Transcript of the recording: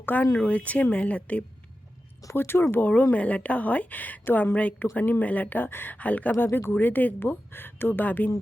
দোকান রয়েছে মেলাতে। প্রচুর বড় মেলাটা হয়। তো আমরা একটুখানি মেলাটা হালকাভাবে ঘুরে দেখব। তো বাবিন।